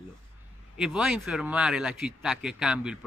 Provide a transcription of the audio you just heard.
E vuoi informare la città che cambi il